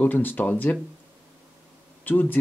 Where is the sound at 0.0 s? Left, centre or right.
Left.